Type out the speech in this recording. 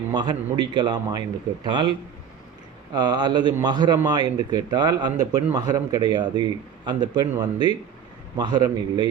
மகன் முடிக்கலாமா என்று கேட்டால், அல்லது மஹரமா என்று கேட்டால், அந்த பெண் மஹரம் கிடையாது. அந்த பெண் மஹரம் இல்லை.